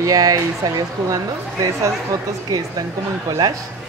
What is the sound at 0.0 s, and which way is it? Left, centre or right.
Speech, right.